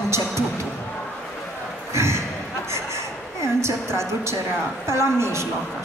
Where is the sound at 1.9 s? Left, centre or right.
Right.